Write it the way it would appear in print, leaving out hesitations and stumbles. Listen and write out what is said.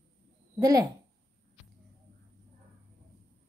ഇതല്ലേ?